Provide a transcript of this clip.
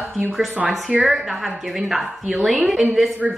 A few croissants here that have given that feeling. In this review,